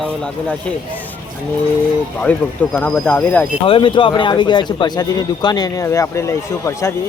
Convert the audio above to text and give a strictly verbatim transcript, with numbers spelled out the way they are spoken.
લાગેલા છે અને ભાવિ ભક્તો ઘણા બધા આવેલા છે. હવે મિત્રો, આપણે આવી ગયા છે પ્રસાદીની દુકાને અને હવે આપણે લઈશું પ્રસાદી.